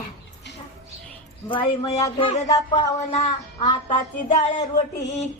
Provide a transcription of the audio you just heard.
बाई मया घरला पावना आताची डाळ रोटी.